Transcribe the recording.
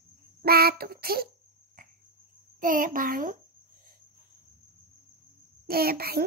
Ba tôi thích để bánh.